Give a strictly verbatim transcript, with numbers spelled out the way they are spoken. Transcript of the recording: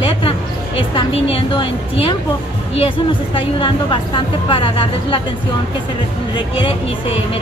Letra están viniendo en tiempo y eso nos está ayudando bastante para darles la atención que se requiere y se merece.